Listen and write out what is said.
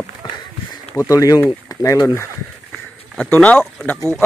Putol yung nylon. Ato na, dako.